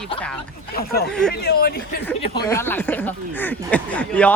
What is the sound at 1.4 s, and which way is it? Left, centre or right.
Speech, left.